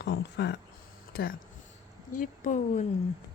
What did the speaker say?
ของฝากจาก ญี่ปุ่น